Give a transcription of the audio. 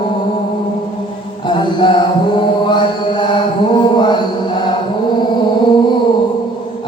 আল্লাহু আল্লাহু আল্লাহু।